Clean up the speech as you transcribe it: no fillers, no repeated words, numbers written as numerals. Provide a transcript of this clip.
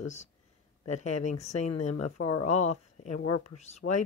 But having seen them afar off, and were persuaded.